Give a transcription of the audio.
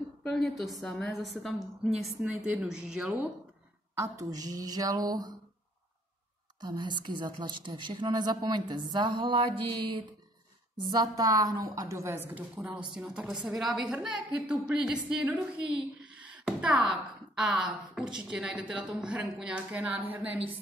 Úplně to samé, zase tam vměstnejte jednu žížalu a tu žížalu tam hezky zatlačte. Všechno nezapomeňte zahladit, zatáhnout a dovést k dokonalosti. No takhle se vyrábí hrnek, je to úplně děsně jednoduchý. Tak a určitě najdete na tom hrnku nějaké nádherné místo.